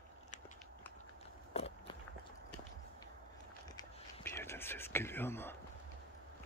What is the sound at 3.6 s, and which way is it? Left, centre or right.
Whispering, centre.